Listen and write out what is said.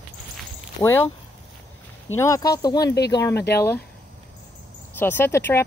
Well, you know, I caught the one big armadillo. So I set the trap